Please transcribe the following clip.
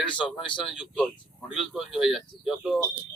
অর্গানাইজেশনে যুক্ত হচ্ছে, মডিউল তৈরি হয়ে যাচ্ছে। যত।